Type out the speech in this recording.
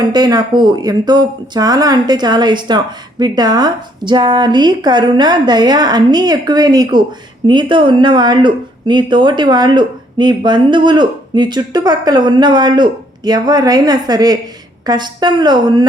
అంటే నాకు ఎంతో చాలా అంటే చాలా ఇష్టం. బిడ్డ, జాలి, కరుణ, దయ అన్నీ ఎక్కువే నీకు. నీతో ఉన్నవాళ్ళు, నీ తోటి వాళ్ళు, నీ బంధువులు, నీ చుట్టుపక్కల ఉన్నవాళ్ళు ఎవరైనా సరే కష్టంలో ఉన్న.